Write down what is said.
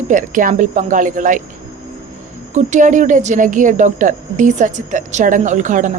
പേർ ക്യാമ്പിൽ പങ്കാളികളായി. കുറ്റ്യാടിയുടെ ജനകീയ ഡോക്ടർ ഡി സച്ചിത്ത് ചടങ്ങ് ഉദ്ഘാടനം.